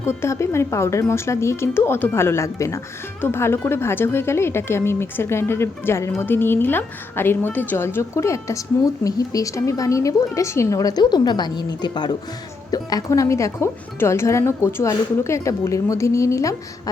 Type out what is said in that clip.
করতে হবে, মানে পাউডার মশলা দিয়ে কিন্তু অত ভালো লাগবে না। তো ভালো করে ভাজা হয়ে গেলে এটাকে আমি মিক্সার গ্রাইন্ডারের জারের মধ্যে নিয়ে নিলাম। আর এর মধ্যে জল যোগ করে একটা স্মুথ মিহি পেস্ট আমি বানিয়ে নেব। এটা শিলনোড়াতেও তোমরা বানিয়ে নিতে পারো। তো এখন আমি দেখো জল ঝরানো কচু আলুগুলোকে একটা বোলের মধ্যে নিয়ে নিলাম। আর